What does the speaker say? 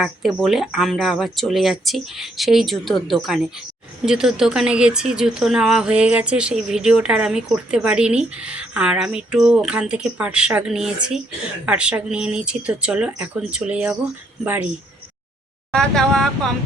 রাখতে বলে আমরা আবার চলে যাচ্ছি সেই জুতোর দোকানে। জুতোর দোকানে গেছি, জুতো নেওয়া হয়ে গেছে, সেই ভিডিওটা আর আমি করতে পারিনি। আর আমি একটু ওখান থেকে পাট শাক নিয়েছি, পাট শাক নিয়ে নিয়েছি। তো চলো এখন চলে যাব বাড়ি। খাওয়া দাওয়া কম।